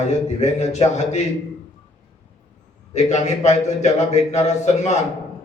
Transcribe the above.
माझ्या दिव्यांगाच्या हाती एक आम्ही पाहतोय त्याला भेटणारा सन्मान.